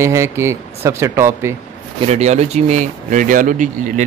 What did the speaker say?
है कि सबसे टॉप पे कि रेडियोलॉजी में रेडियोलॉजी।